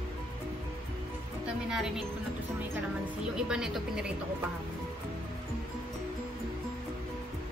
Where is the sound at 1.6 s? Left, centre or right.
Centre.